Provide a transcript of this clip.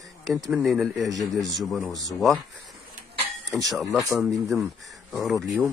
كنتمنى ينال الإعجاب ديال الزبناء والزوار ان شاء الله. فمن ضمن عروض اليوم.